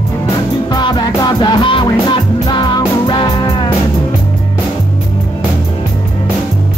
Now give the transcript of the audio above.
It's not too far back off the highway, not too long a ride.